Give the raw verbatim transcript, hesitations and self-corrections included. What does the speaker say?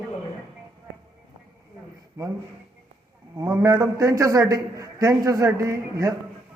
मग मग मॅडम, त्यांच्यासाठी त्यांच्यासाठी ह्या.